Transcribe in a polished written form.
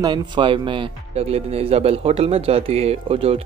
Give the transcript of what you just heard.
95 में। अगले दिन इजाबेल होटल में जाती है और जॉर्ज।